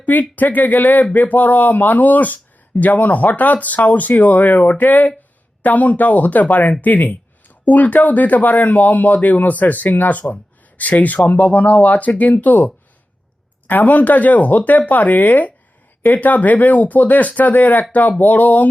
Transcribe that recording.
পিঠ থেকে গেলে বেপরোয়া মানুষ যেমন হঠাৎ সাহসী হয়ে ওঠে, তেমনটাও হতে পারেন তিনি। উল্টেও দিতে পারেন মোহাম্মদ ইউনূসের সিংহাসন, সেই সম্ভাবনাও আছে। কিন্তু এমনটা যে হতে পারে এটা ভেবে উপদেষ্টাদের একটা বড়।